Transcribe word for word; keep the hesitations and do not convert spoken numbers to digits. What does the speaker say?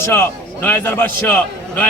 নয় হাজার পাঁচশো নয়।